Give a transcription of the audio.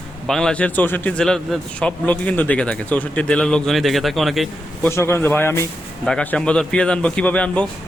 বাংলাদেশের 64 জেলার সব লোকই কিন্তু দেখে থাকে, 64 জেলার লোকজনই দেখে থাকে। অনেকেই প্রশ্ন করেন যে ভাই আমি ঢাকা শ্যামবাজার পেঁয়াজ আনবো, কীভাবে আনবো?